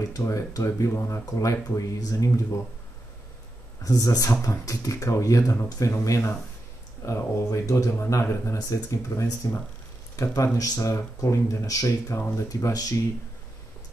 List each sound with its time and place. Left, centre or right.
0.1 s speech: left
3.8 s speech: left